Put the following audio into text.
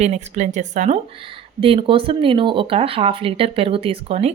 Explain చేస్తాను. దీనికోసం నేను ఒక హాఫ్ లీటర్ పెరుగు తీసుకొని